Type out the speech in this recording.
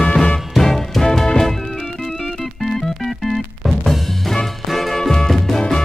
(no speech)